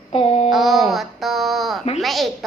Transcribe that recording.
อ อตอไม้เอก